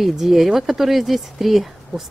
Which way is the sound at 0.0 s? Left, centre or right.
Centre.